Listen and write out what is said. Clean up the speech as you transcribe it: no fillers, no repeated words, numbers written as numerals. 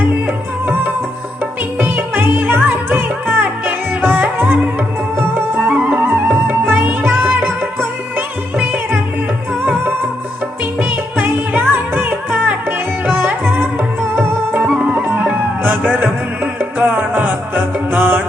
പിന്നെ മൈലാഞ്ചി കാട്ടിൽ വളർന്നു. മയിലാടും കുന്നിൽ പിറന്നു, പിന്നെ മൈലാഞ്ചി കാട്ടിൽ വളർന്നു. നഗരം കാണാത്ത.